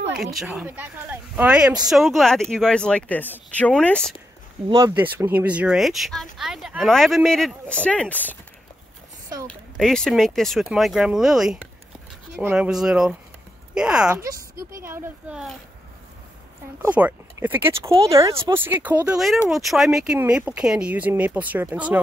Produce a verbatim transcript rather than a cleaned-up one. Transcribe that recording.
Good job. I am so glad that you guys like this. Jonas loved this when he was your age. Um, I, and I haven't made it since. So good. I used to make this with my Grandma Lily when I was little. Yeah. I'm just scooping out of the fence. Go for it. If it gets colder, it's supposed to get colder later, we'll try making maple candy using maple syrup and snow.